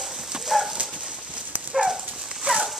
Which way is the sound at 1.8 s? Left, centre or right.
Centre.